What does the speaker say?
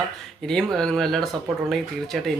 ഇനിയും നിങ്ങളെല്ലാവരുടെ സപ്പോർട്ട് ഉണ്ടെങ്കിൽ തീർച്ചയായിട്ടും.